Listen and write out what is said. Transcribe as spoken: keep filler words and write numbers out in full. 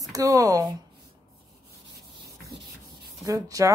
School. Good job.